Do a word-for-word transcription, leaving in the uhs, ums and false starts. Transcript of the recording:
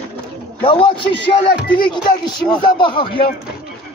Ya açın şu elektriği, gidelim işimize bakak ya.